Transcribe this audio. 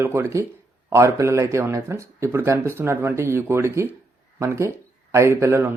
కోడికి 6 పిల్లలు అయితే ఉన్నాయి ఫ్రెండ్స్. ఇప్పుడు కనిపిస్తున్నటువంటి ఈ కోడికి మనకి 5 పిల్లలు ఉన్నాయి.